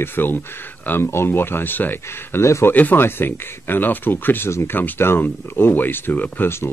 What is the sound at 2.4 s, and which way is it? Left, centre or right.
Speech, left.